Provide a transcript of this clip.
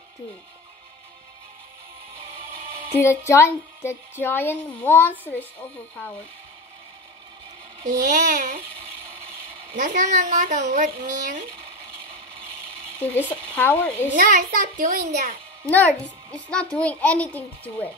Dude, the giant monster is overpowered. Yeah. That's not gonna work, man. Dude, this power is... No, stop doing that. No, it's not doing anything to it.